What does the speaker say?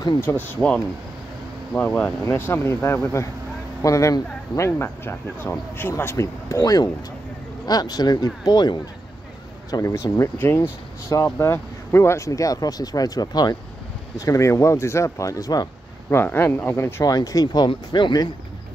Welcome to the Swan. My word. And there's somebody there with one of them rainback jackets on. She must be boiled. Absolutely boiled. Somebody with some ripped jeans, Saab there. We will actually get across this road to a pint. It's going to be a well-deserved pint as well. Right, and I'm going to try and keep on filming.